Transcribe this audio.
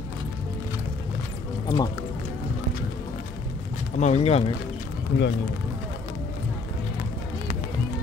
அம்மா அம்மா இங்கே வாங்க, இங்கே வாங்க.